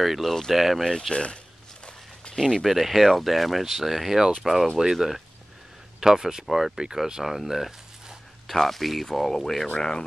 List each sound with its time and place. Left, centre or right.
0.0 s speech: centre
0.8 s speech: centre
1.9 s walk: centre
2.4 s speech: centre